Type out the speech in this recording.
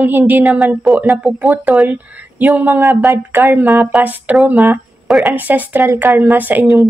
Hindi naman po napuputol yung mga bad karma, past trauma, or ancestral karma sa inyong